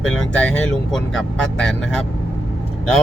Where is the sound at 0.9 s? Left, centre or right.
Centre.